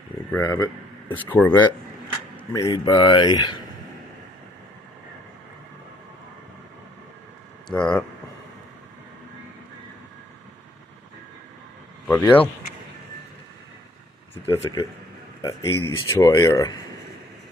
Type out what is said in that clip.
We'll grab it. This Corvette made by Buddy-O. I think that's like a 80s toy or a